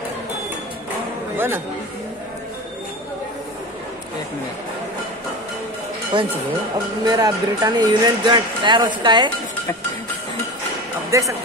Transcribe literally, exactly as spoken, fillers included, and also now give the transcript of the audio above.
ना एक मिनट। अब मेरा Britannia union joint तैयार हो चुका है, अब देख सकते।